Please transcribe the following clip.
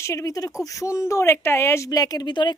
এর ভিতরে খুব সুন্দর একটা অ্যাশ ব্ল্যাকের ভিতরে।